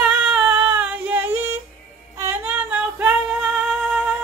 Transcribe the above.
Yeyi ɛna anɔpa.